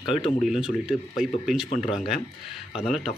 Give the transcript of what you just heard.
கழட்ட முடியலன்னு சொல்லிட்டு பைப்பை பிஞ்ச் பண்ணுறாங்க. அதனால் டஃப்.